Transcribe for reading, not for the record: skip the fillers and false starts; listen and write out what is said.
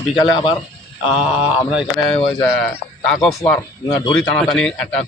বিকালে আবার আমরা এখানে ওই যে tug of war, দড়ি টানাটানি একটা।